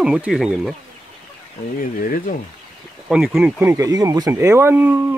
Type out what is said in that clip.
멋지게 생겼네. 이게 외래종. 아니, 그러니까 이건 무슨 애완.